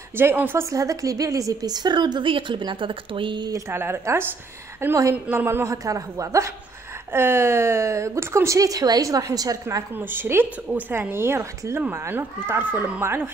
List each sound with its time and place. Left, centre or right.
0.1 s speech: right
0.7 s a woman's voice: right
3.7 s speech: right
5.7 s a woman's voice: right
7.1 s a woman's voice: right
9.9 s speech: right